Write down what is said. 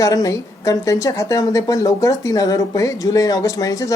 कारण नाही, कारण त्यांच्या खात्यामध्ये पण लवकरच 3000 रुपये जुलै आणि ऑगस्ट महिन्याचे.